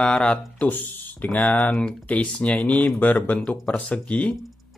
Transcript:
Dengan case-nya ini berbentuk persegi.